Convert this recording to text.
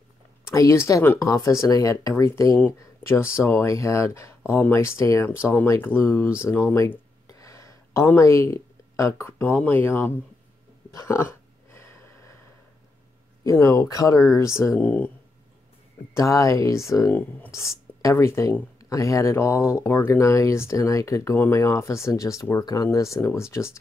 I used to have an office and I had everything just so. I had all my stamps, all my glues, and all my you know, cutters and dies and everything. I had it all organized, and I could go in my office and just work on this, and it was just